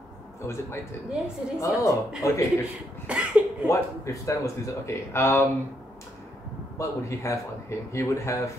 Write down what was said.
Oh, is it my turn? Yes, it is. Oh, okay. What if Stan was dessert? Okay. What would he have on him? He would have.